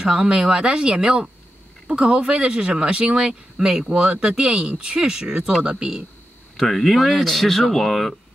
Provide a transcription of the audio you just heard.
崇洋媚外，但是也没有不可厚非的是什么？是因为美国的电影确实做的比对，因为其实我。